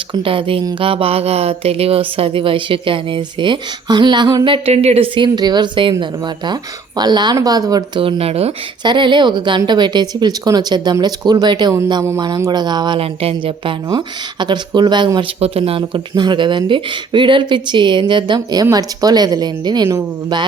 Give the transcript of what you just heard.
అది ఇంకా బాగా తెలివి వస్తుంది వైషుకి అనేసి. అలా ఉన్నట్టుండి ఇక్కడ సీన్ రివర్స్ అయిందనమాట. వాళ్ళ నాన్న బాధపడుతూ ఉన్నాడు. సరేలే ఒక గంట పెట్టేసి పిలుచుకొని వచ్చేద్దాంలే, స్కూల్ బయటే ఉందాము మనం కూడా కావాలంటే అని చెప్పాను. అక్కడ స్కూల్ బ్యాగ్ మర్చిపోతున్నా అనుకుంటున్నారు కదండి, వీడియోలు పిచ్చి ఏం చేద్దాం, ఏం మర్చిపోలేదులేండి నేను బ్యాగ్.